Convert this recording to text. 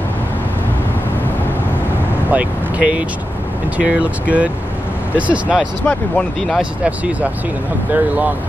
Like caged, interior looks good. This is nice. This might be one of the nicest FCs I've seen in a very long